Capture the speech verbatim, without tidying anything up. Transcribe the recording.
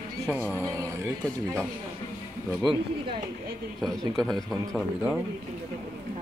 자, 여기까지입니다. 여러분. 자, 지금까지 봐주셔서 감사합니다.